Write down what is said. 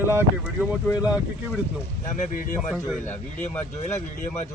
કે વિડીયોમાં જોયેલા કે કેવી રીતનું? ના, મેં વિડીયોમાં જ જોયેલા, વિડીયોમાં જ જોયેલા, વિડીયોમાં.